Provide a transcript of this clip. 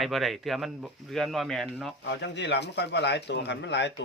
บ่ได้เทื่อมันเรือนว่าแม่นเนาะ เอาจังซี่ล่ะมันค่อยบ่หลายตัวคันมันหลายตัว